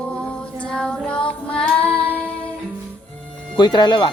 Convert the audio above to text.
เจ้าดอกไม้ กุยไตรเลยว่ะ